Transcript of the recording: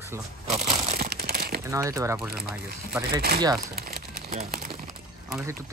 Top এটা নেওয়া যেতে পারে আপুর জন্য, I guess. But এটা একটু ইয়ে আছে, আমার কাছে একটু।